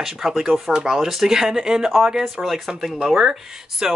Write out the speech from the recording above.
I should probably go for Herbologist again in August, or like something lower. So